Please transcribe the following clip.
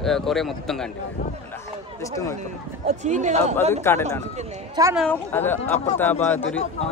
Korea മൊത്തം കണ്ടു. Just നോക്കാം, അത് കടലാണ്. അത് അപ്പുറത്തെ ആ ഭാഗത്തൊരു.